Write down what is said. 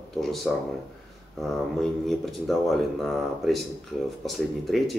То же самое. Мы не претендовали на прессинг в последней трети.